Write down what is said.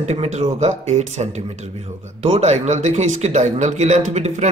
Centimetre होगा, 8 centimetre भी होगा। दो डायगोनल देखें, इसके डायगोनल की लेंथ भी डिफरेंट।